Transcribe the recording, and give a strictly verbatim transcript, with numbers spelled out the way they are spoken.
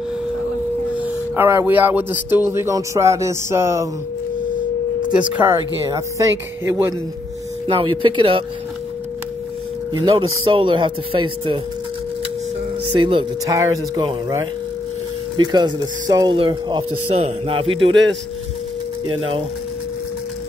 All right, we out with the students. We're gonna try this um, this car again. I think it wouldn't. Now, when you pick it up, you know the solar have to face the... See, look, the tires is going, right? Because of the solar off the sun. Now, if we do this, you know,